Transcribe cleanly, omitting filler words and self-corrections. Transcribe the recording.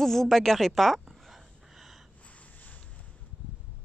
Vous vous bagarrez pas.